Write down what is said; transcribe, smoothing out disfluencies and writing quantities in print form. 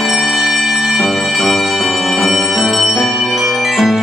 (no speech)